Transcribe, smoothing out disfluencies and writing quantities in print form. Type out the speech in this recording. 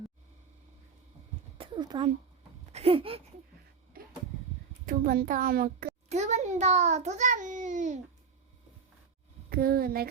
두 번. 두 번 더 하면 끝. 두 번 더 도전! 내가.